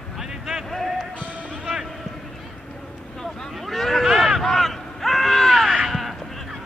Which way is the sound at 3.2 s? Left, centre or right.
Centre.